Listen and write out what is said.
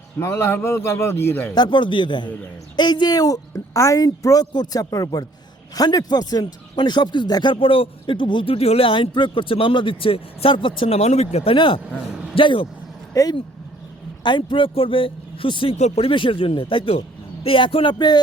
মামলা হওয়ার পরও তারপর দিয়ে দেয়। তারপর দিয়ে দেয়। এই যে আইন প্রয়োগ করছে আপনার উপর 100%, মানে সব কিছু দেখার পরেও একটু ভুল ত্রুটি হলে আইন প্রয়োগ করছে, মামলা দিচ্ছে, ছাড় পাচ্ছেন না, মানবিক না, তাই না? যাই হোক, এই আইন প্রয়োগ করবে সুশৃঙ্খল পরিবেশের জন্য, তাই তো? তো এখন আপনি